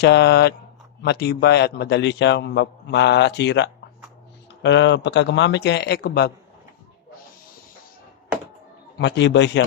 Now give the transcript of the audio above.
Siya matibay at madali siyang masira. Pero pagka gumamit kayo ng eco bag, matibay siya.